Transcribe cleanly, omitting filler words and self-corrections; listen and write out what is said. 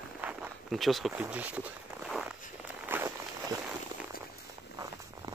Ничего, сколько гильз тут.